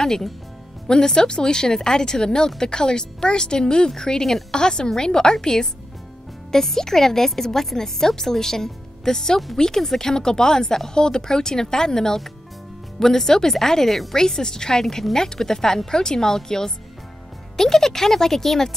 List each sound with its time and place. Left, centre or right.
0.0 s a woman's voice: centre